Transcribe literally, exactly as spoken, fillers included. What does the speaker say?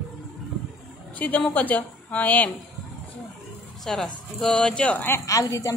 સીધો મૂકો જ. હા, એમ સરસ. ગ જ આવી રીતે.